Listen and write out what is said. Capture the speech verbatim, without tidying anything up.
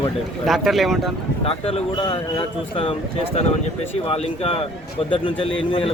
డాక్టర్లు ఏమంటారు? డాక్టర్లు కూడా "ఆ, చూస్తాం, చేస్తాం అని చెప్పేసి వాళ్ళు ఇంకా పొద్దుటి నుంచి వెళ్ళి ఎనిమిది గంటల.